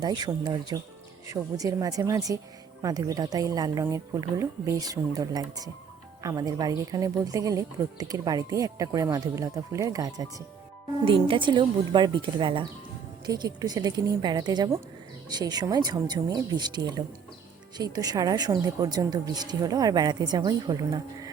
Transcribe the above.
সৌন্দর্য। সবুজের মাঝে মাঝে মাধবীলতা এই লাল রঙের ফুলগুলো বেশ সুন্দর লাগছে। আমাদের বাড়ির এখানে বলতে গেলে প্রত্যেকের বাড়িতেই একটা করে মাধবীলতা ফুলের গাছ আছে। দিনটা ছিল বুধবার বিকেলবেলা। ঠিক একটু ছেলেকে নিয়ে বেড়াতে যাব, সেই সময় ঝমঝমিয়ে বৃষ্টি এলো। সেই তো সারা সন্ধে পর্যন্ত বৃষ্টি হলো, আর বেড়াতে যাওয়াই হলো না।